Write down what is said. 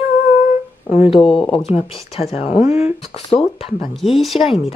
오늘도 어김없이 찾아온 숙소 탐방기 시간입니다.